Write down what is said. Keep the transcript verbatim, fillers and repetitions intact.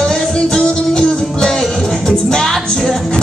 Listen to the music play. It's magic.